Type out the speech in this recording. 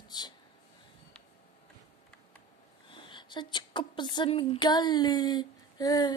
Зайчика замигали.